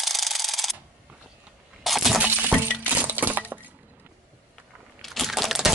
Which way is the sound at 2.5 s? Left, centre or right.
Centre.